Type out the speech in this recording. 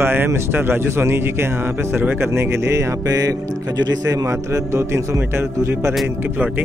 आए हैं मिस्टर राजू सोनी जी के यहाँ पे सर्वे करने के लिए। यहाँ पे खजूरी से मात्र 200-300 मीटर दूरी पर है इनकी प्लॉटिंग।